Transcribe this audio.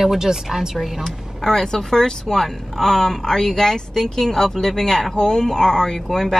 We'll just answer it, you know. All right, so first one, are you guys thinking of living at home or are you going back?